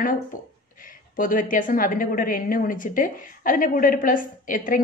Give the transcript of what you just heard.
പൊതുവ്യത്യാസം അതിന്റെ കൂടെ ഒരു എൻ ഗുണിച്ചിട്ട് അതിന്റെ കൂടെ ഒരു പ്ലസ് എത്ര.